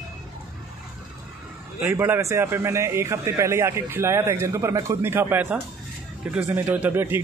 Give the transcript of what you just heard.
दही बड़ा वैसे यहाँ पे मैंने एक हफ्ते पहले ही आके खिलाया था एक जन को, पर मैं खुद नहीं खा पाया था क्योंकि उस दिन मेरी थोड़ी तबीयत ठीक।